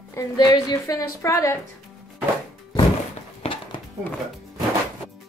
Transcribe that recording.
And there's your finished product.